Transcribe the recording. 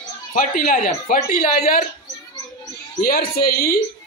Fertiliser air से ही।